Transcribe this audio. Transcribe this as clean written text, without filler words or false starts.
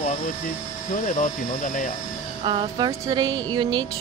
Firstly, you need.